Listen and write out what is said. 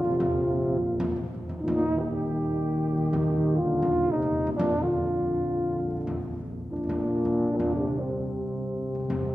(no speech)